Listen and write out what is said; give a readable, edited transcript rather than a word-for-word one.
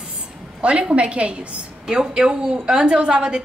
Olha como é que é isso. Antes eu usava